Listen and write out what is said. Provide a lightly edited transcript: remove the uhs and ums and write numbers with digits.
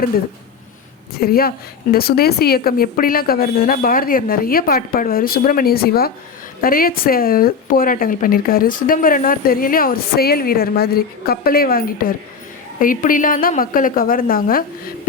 கவர்ந்தது. சரியா? இந்த சுதேசி இயக்கம் எப்படிலாம் கவர்ந்ததுன்னா, பாரதியார் நிறைய பாட்டு பாடுவார், சுப்பிரமணிய சிவா நிறைய போராட்டங்கள் பண்ணியிருக்காரு, சிதம்பரனார் தெரியலையே, அவர் செயல் வீரர் மாதிரி கப்பலே வாங்கிட்டார். இப்படிலாம் தான் மக்களை கவர்ந்தாங்க.